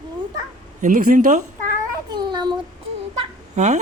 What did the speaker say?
ఎందుకు తింటావు?